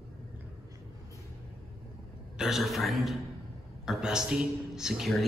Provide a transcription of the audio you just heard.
There's our friend, our bestie, security.